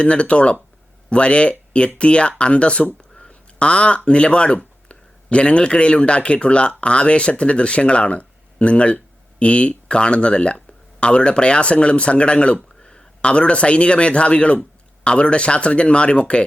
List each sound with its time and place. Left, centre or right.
0.0 s speech: left